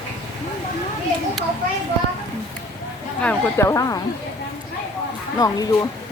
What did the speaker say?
ร้านก๋วยเตี๋ยวทางหลัง น้องอยู่